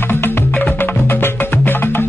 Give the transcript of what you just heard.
(no speech)